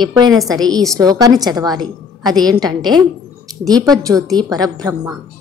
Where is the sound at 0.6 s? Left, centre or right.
Centre.